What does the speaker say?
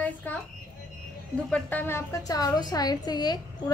इसका दुपट्टा में आपका चारों साइड से ये पूरा।